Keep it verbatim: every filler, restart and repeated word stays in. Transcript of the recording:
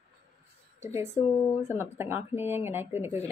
ជម្រាបសួរសម្រាប់ទាំងអស់គ្នាថ្ងៃនេះគឺអ្នកគ្រូ។